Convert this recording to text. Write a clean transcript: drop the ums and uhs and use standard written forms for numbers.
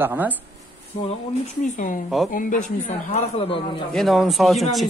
Emas. Buni 13 ming so'm, 15 ming so'm, har xili bor buni ham. Endi misol uchun.